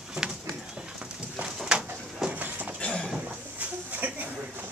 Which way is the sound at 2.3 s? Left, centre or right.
Right.